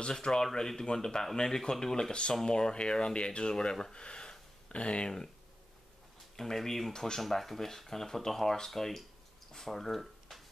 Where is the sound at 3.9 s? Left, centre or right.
Left.